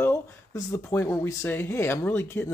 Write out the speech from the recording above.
This is the point where we say, hey, I'm really getting